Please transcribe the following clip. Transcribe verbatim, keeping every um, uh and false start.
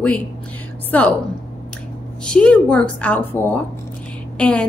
Week. So she works out for, and